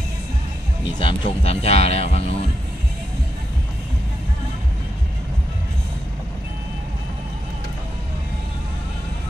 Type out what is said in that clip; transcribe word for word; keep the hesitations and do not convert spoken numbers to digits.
มีสามชงสามชาแล้วฝั่งโน้น